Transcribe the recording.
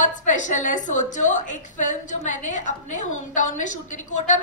बहुत स्पेशल है। सोचो, एक फिल्म जो मैंने अपने होम टाउन में शूट करी, कोटा।